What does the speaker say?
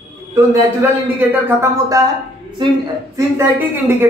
तो natural indicator खत्म होता है, सिंथेटिक इंडिकेटर।